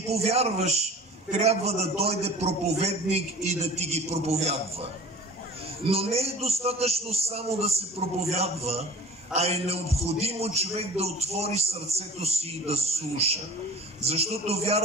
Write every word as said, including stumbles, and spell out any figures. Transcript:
Повярваш, трябва да дойде проповедник и да ти ги проповядва. Но не е достатъчно само да се проповядва, а е необходимо човек да отвори сърцето си и да слуша. Защото вярването